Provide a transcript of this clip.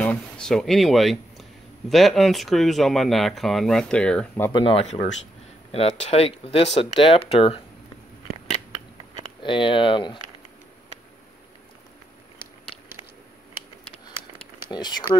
So anyway, that unscrews on my Nikon right there, my binoculars, and I take this adapter and you screw